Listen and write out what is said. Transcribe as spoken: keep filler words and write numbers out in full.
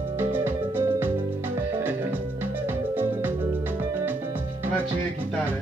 Nga tie guitare.